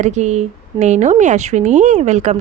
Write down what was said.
అందరికీ నేను మీ అశ్విని. Welcome.